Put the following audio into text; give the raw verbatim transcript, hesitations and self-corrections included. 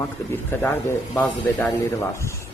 Da bir kader ve bazı bedelleri var.